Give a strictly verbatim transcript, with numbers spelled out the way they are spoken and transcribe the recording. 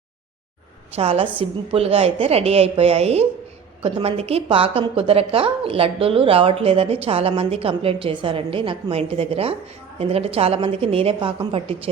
చాలా సింపుల్గా అయితే రెడీ అయిపోయాయి. కొంతమందికి పాకం కుదరక లడ్డూలు రావట్లేదని చాలామంది కంప్లైంట్ చేశారండి నాకు మా ఇంటి దగ్గర. ఎందుకంటే చాలామందికి నేనే పాకం పట్టించే.